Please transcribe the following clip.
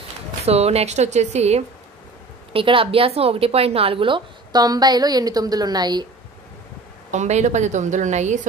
So next వచ్చేసి ఇక్కడ అభ్యాసం 1.4లో 90లో ఎన్ని తొమ్మిదిలు ఉన్నాయి? 90లో 10 తొమ్మిదిలు ఉన్నాయి. సో